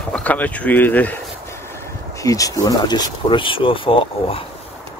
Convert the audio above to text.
I cannot really headstone, I just put it so far over.